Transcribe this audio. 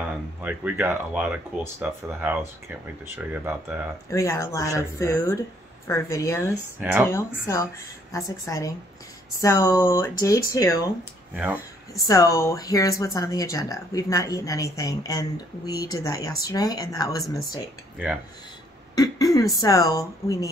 Like, we got a lot of cool stuff for the house. Can't wait to show you about that. We got a lot of food for videos too, so that's exciting. So day two. Yeah. So here's what's on the agenda. We've not eaten anything, and we did that yesterday, and that was a mistake. Yeah. So we need